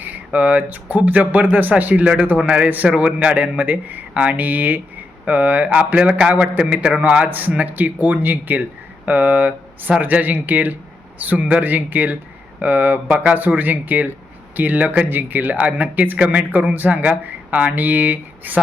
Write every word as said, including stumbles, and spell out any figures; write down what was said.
अ, खूप जबरदस्त अशी लढत होणार आहे सर्व गाड्यांमध्ये. आणि अ, आपल्याला काय वाटतं मित्रांनो, आज नक्की कोण जिंकेल? अ, सर्जा जिंकेल, सुंदर जिंकेल, अ, बकासूर जिंकेल की लखन जिंकेल? आ, नक्कीच कमेंट करून सांगा आणि.